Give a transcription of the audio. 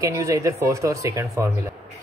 Can use either first or second formula.